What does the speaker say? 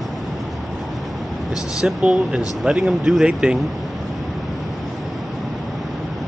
It's as simple as letting them do their thing.